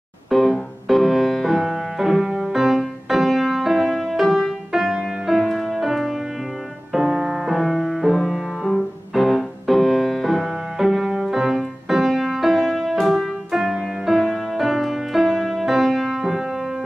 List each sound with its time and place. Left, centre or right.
0.3 s music: centre
7.5 s music: centre